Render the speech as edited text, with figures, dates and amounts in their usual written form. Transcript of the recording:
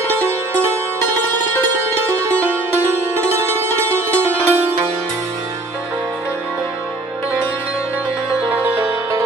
(no speech)